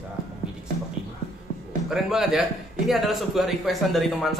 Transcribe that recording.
Bisa membidik seperti ini. Keren banget ya. Ini adalah sebuah requestan dari teman.